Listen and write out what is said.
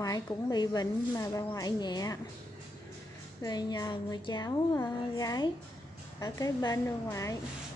Ngoại cũng bị bệnh mà bà ngoại nhẹ. Rồi nhờ người cháu gái ở kế bên nuôi ngoại.